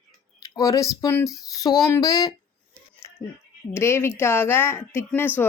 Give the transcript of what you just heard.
1 spoon சோம்பு, கிரேவிக்காக thickness.